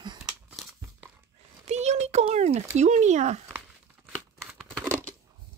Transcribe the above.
The unicorn! Unia!